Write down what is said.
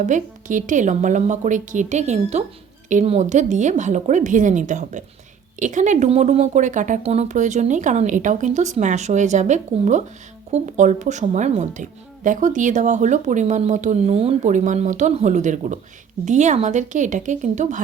কেটে লম্বা লম্বা করে কেটে কিন্তু এর মধ্যে দিয়ে ভালো করে ভেজে নিতে হবে। এখানে ডুমো ডুমো করে কাটার কোনো প্রয়োজন নেই, কারণ এটাও কিন্তু স্ম্যাশ হয়ে যাবে কুমড়ো খুব অল্প সময়ের মধ্যে। দেখো দিয়ে দেওয়া হলো পরিমাণ মতো নুন, পরিমাণ মতন হলুদের গুঁড়ো দিয়ে আমাদেরকে এটাকে কিন্তু